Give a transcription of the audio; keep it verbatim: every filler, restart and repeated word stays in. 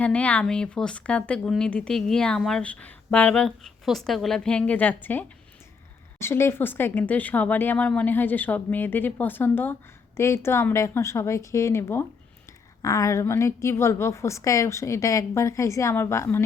এখানে আমি ফুচকাতে গুন্নি দিতে গিয়ে আমার বারবার ফুচকাগুলো ভেঙে যাচ্ছে। আসলে এই ফুচকা কিন্তু সবারই, আমার মনে হয় যে সব মেয়েদেরই পছন্দ। তো এই তো আমরা এখন সবাই খেয়ে নেব। আর মানে কি বলবো, ফুচকা এটা একবার খাইছি আমার মানে।